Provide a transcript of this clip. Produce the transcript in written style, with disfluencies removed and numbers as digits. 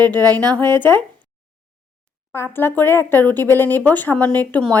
Dry না হয়ে যায়। পাতলা করে একটা রুটি বেলে নিব। সামান্য একটু।